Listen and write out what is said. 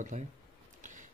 बताएं।